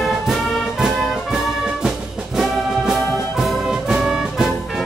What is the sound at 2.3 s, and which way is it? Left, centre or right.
Brass instrument, centre.